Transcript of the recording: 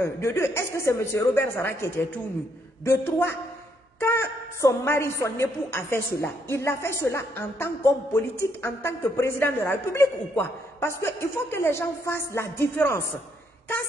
De deux, est-ce que c'est M. Robert Zara qui était tout nu? De trois, quand son mari, son époux a fait cela, il a fait cela en tant qu'homme politique, en tant que président de la République ou quoi? Parce qu'il faut que les gens fassent la différence. Quand